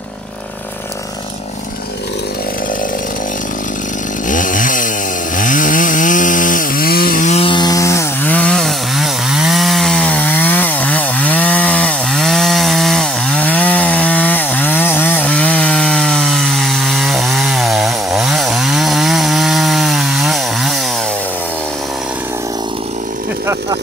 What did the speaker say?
(no speech)